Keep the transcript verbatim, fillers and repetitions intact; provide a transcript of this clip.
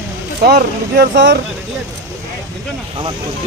Sir, look here sir.